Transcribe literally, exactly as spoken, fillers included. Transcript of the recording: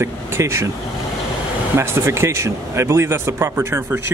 Mastication. Mastification. I believe that's the proper term for